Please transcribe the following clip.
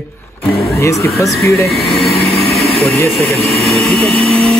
ये इसकी first speed है और ये सेकंड स्पीड है, ठीक है।